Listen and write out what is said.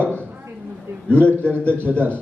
Yüreklerinde keder.